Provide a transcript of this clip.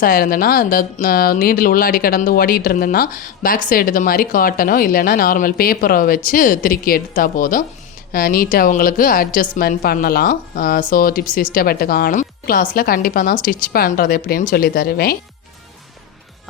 இருந்தேன்னா அந்த நீடில் உள்ளாடி கடந்து ஓடிட்டு இருந்தேன்னா பேக் சைடு இது மாதிரி காட்டனோ இல்லைன்னா நார்மல் பேப்பரோ வச்சு திருக்கி எடுத்தால் போதும். நீட்டாக உங்களுக்கு அட்ஜஸ்ட்மெண்ட் பண்ணலாம். ஸோ டிப்ஸ் இஷ்டப்பட்டு காணும். கிளாஸில் கண்டிப்பாக தான் ஸ்டிச் பண்ணுறது எப்படின்னு சொல்லி தருவேன்.